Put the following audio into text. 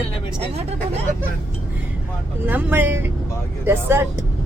നമ്മൾ ഡെസേർട്ട്.